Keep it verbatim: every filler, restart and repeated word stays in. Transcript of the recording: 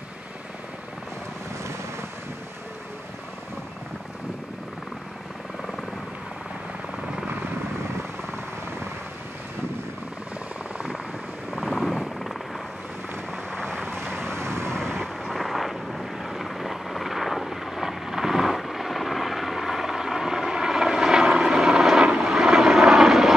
(no speech)